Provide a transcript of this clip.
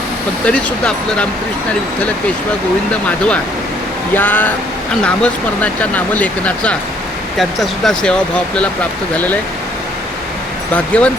पण तरीसुद्धा आपलं रामकृष्ण आणि विठ्ठल केशवा गोविंद माधवा या नामस्मरणाच्या नामलेखनाचा त्यांचासुद्धा सेवाभाव आपल्याला प्राप्त झालेला आहे. भाग्यवंत.